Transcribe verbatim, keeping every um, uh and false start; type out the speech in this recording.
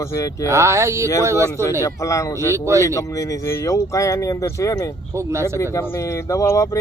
છે કે હા, એ કોઈ વસ્તુ એરબોર્ન છે કે નહીં. ઈ ફલાણું છે કે ઓલી કોઈ નહીં. કંપનીની છે, એવું કાંઈ આની અંદર છે નહીં. ફૂગનાશક જ. એગ્રી કંપની દવા વાપરી.